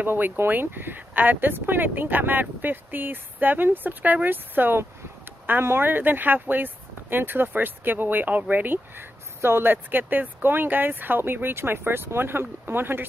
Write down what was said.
Giveaway going. At this point, I think I'm at 57 subscribers, so I'm more than halfway into the first giveaway already. So let's get this going, guys. Help me reach my first 100.